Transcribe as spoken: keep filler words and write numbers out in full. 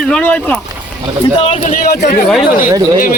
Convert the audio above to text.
రెండు వైపులా ఇంతవరకు నీళ్ళు వచ్చేది.